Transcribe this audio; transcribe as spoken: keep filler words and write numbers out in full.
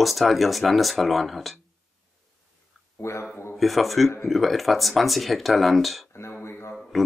Großteil ihres Landes verloren hat. Wir verfügten über etwa zwanzig Hektar Land. Nun.